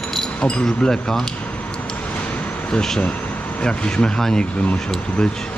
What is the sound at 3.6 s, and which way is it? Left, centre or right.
Speech, left.